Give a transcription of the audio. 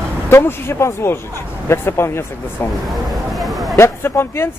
To musi się pan złożyć, jak chce pan wniosek do sądu. Jak chce pan 500,